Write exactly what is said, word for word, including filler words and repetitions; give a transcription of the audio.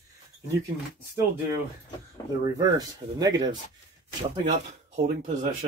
And you can still do the reverse or the negatives, jumping up, holding position.